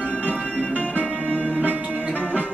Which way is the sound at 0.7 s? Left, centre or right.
Right.